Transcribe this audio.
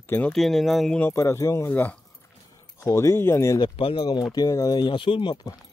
Que no tiene ninguna operación en la jodilla ni en la espalda como tiene la doña Zulma, pues.